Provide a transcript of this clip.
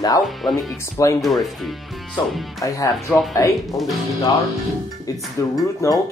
Now let me explain the riff to you. So I have drop A on the guitar, it's the root note.